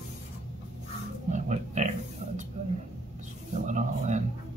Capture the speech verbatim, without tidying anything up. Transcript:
Wait, there we go, that's better. Just fill it all in.